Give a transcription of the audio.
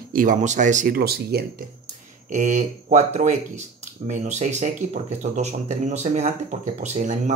Y vamos a decir lo siguiente. 4x menos 6x, porque estos dos son términos semejantes, porque poseen la misma